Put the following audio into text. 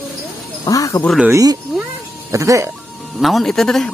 Wah, kabur deui. Eta teh naon itu teh?